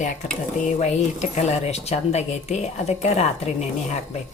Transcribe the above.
ಯಾಕತ್ತತಿ white colour ಎಷ್ಟು ಚಂದಾಗೈತಿ. ಅದಕ್ಕೆ ರಾತ್ರಿ ನೆನೆ ಹಾಕ್ಬೇಕು.